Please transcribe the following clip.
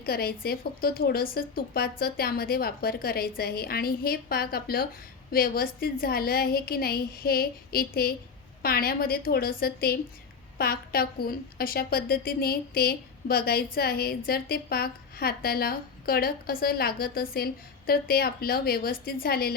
करायचे, फक्त थोडंसं तुपाचं त्यामध्ये वापर करायचा आहे. आणि हे पाक आपलं व्यवस्थित झालं आहे की नाही हे इथे पाण्यामध्ये थोडंसं ते पाक टाकून अशा पद्धतीने ते बघायचं आहे. जर ते पाक हाताला कडक असं लागत असेल तर ते आपलं व्यवस्थित झालेलं.